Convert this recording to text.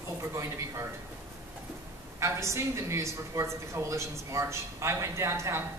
Hope are going to be heard. After seeing the news reports of the coalition's march, I went downtown.